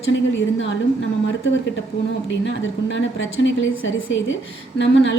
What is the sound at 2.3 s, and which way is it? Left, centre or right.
A woman's voice, left.